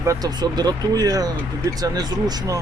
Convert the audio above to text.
Тебе це все дратує, тобі це незручно.